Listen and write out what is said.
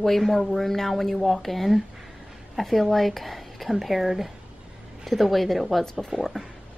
Way more room now when you walk in, I feel like, compared to the way that it was before.